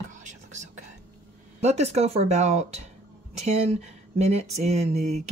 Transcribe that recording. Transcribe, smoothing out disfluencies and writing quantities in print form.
Gosh, it looks so good. Let this go for about 10 minutes in the